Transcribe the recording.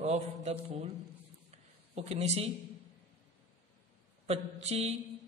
Of the pool. اوہ کنی سی؟ 25۔